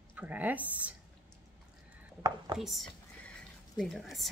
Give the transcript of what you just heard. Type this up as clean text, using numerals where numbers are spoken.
Press. This little.